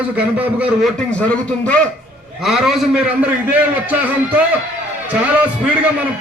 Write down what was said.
గణబాబు గారు ఓటింగ్ జరుగుతుందో ఆ రోజు మీరందరూ ఇదే ఉత్సాహంతో చాలా స్పీడ్ గా మనం.